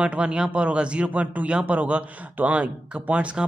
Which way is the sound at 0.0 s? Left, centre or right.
Right.